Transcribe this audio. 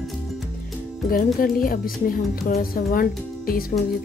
गरम कर लिए। अब इसमें हम थोड़ा सा 1 टीस्पून।